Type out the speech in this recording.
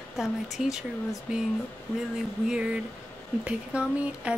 that my teacher was being really weird and picking on me, and